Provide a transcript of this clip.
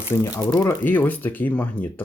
Синя Аврора і ось такий магніт.